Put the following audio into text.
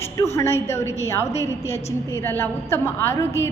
ಅಷ್ಟು ಹಣ ಇದ್ದವರಿಗೆ ಯಾವುದೇ ರೀತಿಯ ಚಿಂತೆ ಇರಲ್ಲ, ಉತ್ತಮ ಆರೋಗ್ಯ.